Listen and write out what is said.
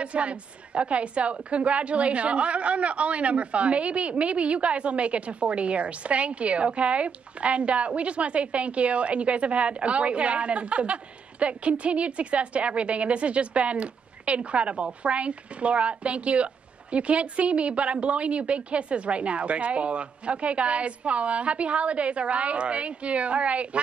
Times. Okay, so congratulations. No, I'm only number 5. Maybe you guys will make it to 40 years. Thank you. Okay? And we just want to say thank you. And you guys have had a great run and the continued success to everything. And this has just been incredible. Frank, Laura, thank you. You can't see me, but I'm blowing you big kisses right now, okay? Thanks, Paula. Okay, guys. Thanks, Paula. Happy holidays, all right? All right. Thank you. All right.